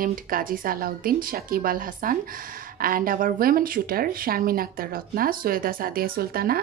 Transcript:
Named Kazi Salauddin, Shakib Al Hasan, and our women shooter Sharmin Akhtar Ratna, Syeda Sadia Sultana